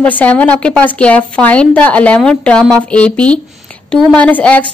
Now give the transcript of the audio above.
Number 7 आपके पास क्या है, find the 11th term of AP 2 minus x।